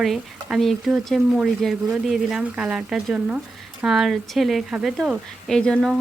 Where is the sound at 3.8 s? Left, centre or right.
Centre.